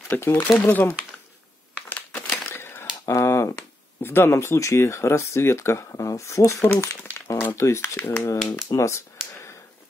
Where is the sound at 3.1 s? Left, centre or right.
Left.